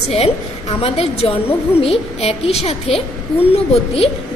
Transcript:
আমাদের জন্মভূমি একই সাথে পুণ্যবতী।